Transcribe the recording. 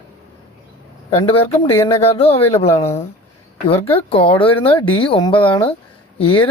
രണ്ടുപേർക്കും DNA കാർഡും available ആണ്. ഇവർക്ക് കോഡ് വരുന്നത് D9 ആണ്. ഈ ഒരു